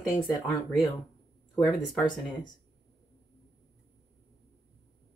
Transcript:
Things that aren't real, whoever this person is.